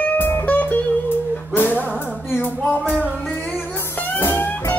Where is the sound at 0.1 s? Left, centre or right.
Left.